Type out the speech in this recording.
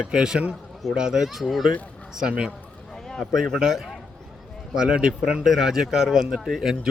Vacation കൂടാതെ ചൂട് സമയം. അപ്പോൾ ഇവിടെ പല ഡിഫറെൻറ്റ് രാജ്യക്കാർ വന്നിട്ട് എൻജോയ്.